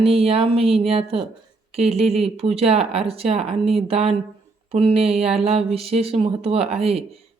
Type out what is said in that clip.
आणि या महिन्यात केलेली पूजा अर्चा आणि दान पुण्य याला विशेष महत्त्व आहे.